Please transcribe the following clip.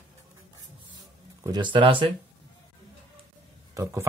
कुछ इस तरह से। तो आपको।